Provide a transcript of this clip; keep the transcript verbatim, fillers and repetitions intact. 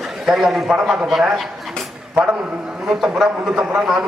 கையில நீ படம் பார்க்க போற, படம் முன்னூத்தம்பது ரூபா, முன்னூத்தம்பது ரூபா, நானூறு.